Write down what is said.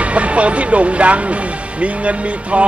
Confirm ที่โด่งดัง มีเงินมีทอง